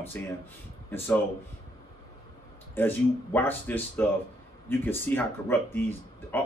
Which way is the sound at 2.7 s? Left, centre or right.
Centre.